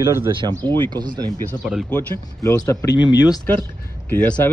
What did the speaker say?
Dealers de shampoo y cosas de limpieza para el coche. Luego está Premium Used Car, que ya sabes.